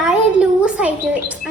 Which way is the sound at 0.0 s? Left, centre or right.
Centre.